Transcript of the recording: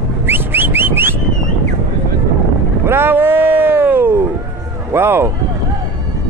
¡Bravo! ¡Wow!